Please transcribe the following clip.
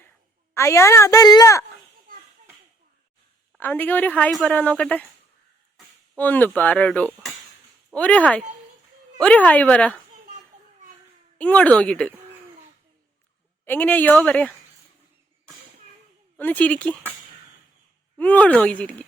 അയാൻ അതല്ല. അവന്തിക ഒരു ഹായ് പറ നോക്കട്ടെ. ഒന്ന് പറടോ, ഒരു ഹായ്, ഒരു ഹായ് പറ. ഇങ്ങോട്ട് നോക്കിയിട്ട് എങ്ങനെയാ യോ പറയാ? ഒന്ന് ചിരിക്കി, ഇങ്ങോട്ട് നോക്കി ചിരിക്കി.